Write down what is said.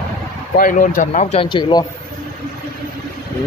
Quay luôn trần ốc cho anh chị luôn.